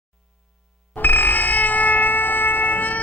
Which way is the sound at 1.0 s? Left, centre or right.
Left.